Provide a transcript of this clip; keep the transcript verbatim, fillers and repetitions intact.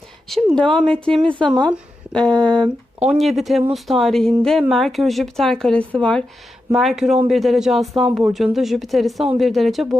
Şimdi devam ettiğimiz zaman on yedi Temmuz tarihinde Merkür Jüpiter karesi var. Merkür on bir derece Aslan burcunda, Jüpiter ise on bir derece Boğa.